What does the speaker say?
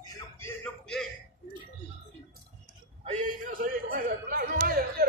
Bien, loco, bien, loco, bien. Ahí, ahí, menos ahí, con esa, no vaya, no.